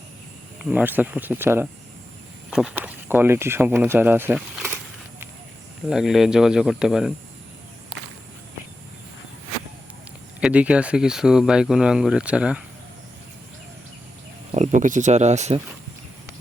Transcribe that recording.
Martial ফোর্সের চারা, খুব কোয়ালিটি সম্পূর্ণ চারা আছে, লাগলে যোগাযোগ করতে পারেন। এদিকে আছে কিছু বাইকুনো আঙ্গুরের চারা, অল্প কিছু চারা আছে।